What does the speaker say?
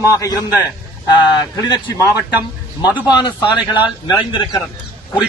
இருந்த கிளிநொச்சி மாவட்டம் மதுபான சாலைகளால் நிறைந்திருக்கிறது.